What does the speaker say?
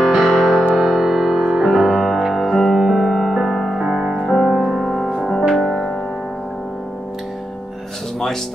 This is my